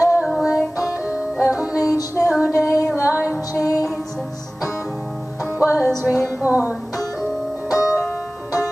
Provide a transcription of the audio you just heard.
Away, welcomed each new day like Jesus was reborn.